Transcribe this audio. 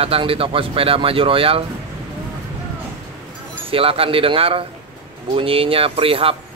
Datang di toko sepeda Maju Royal. Silakan didengar bunyinya prihab.